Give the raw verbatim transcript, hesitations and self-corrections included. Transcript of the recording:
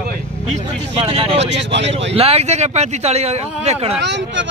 बीस पच्चीस लाख जगह पैंतीस चालीस देखना।